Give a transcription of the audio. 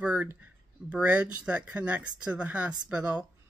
Bridge that connects to the hospital.